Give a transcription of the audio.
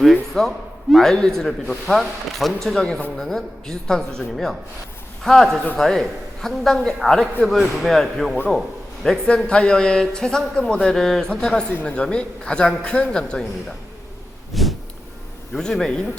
주행성, 마일리지를 비롯한 전체적인 성능은 비슷한 수준이며 타 제조사의 한 단계 아래급을 구매할 비용으로 넥센타이어의 최상급 모델을 선택할 수 있는 점이 가장 큰 장점입니다. 요즘에